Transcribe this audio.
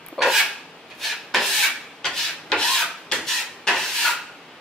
Oh.